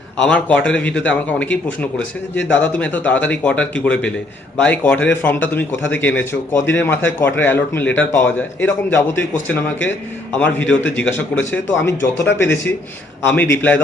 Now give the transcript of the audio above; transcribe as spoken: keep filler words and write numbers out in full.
আমার কোয়ার্টারের ভিডিওতে আমাকে অনেকেই প্রশ্ন করেছে যে দাদা, তুমি এত তাড়াতাড়ি কোয়ার্টার কী করে পেলে, বা এই কোয়ার্টারের ফর্মটা তুমি কোথা থেকে এনেছো, কদিনের মাথায় কোয়ার্টারের অ্যালটমেন্ট লেটার পাওয়া যায়, এরকম যাবতীয় কোশ্চেন আমাকে আমার ভিডিওতে জিজ্ঞাসা করেছে। তো আমি যতটা পেরেছি আমি রিপ্লাই।